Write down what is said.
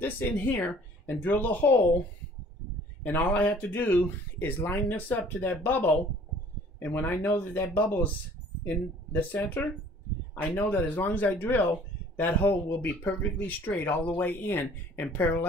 This in here and drill a hole, and all I have to do is line this up to that bubble, and when I know that that bubble is in the center, I know that as long as I drill, that hole will be perfectly straight all the way in and parallel.